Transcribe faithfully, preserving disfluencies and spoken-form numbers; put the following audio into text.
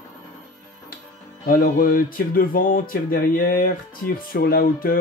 Alors, euh, tir devant, tir derrière, tir sur la hauteur.